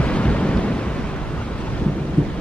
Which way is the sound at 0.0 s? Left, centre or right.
Left.